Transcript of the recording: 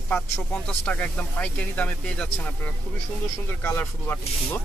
550 টাকা একদম পাইকারি দামে পেয়ে যাচ্ছেন আপনারা। খুবই সুন্দর সুন্দর কালারফুল বাটিকগুলো।